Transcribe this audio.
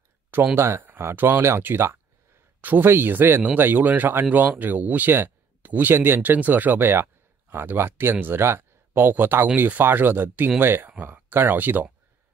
装弹啊，装药量巨大。除非以色列能在油轮上安装这个无线电侦测设备啊，对吧？电子战，包括大功率发射的定位啊，干扰系统。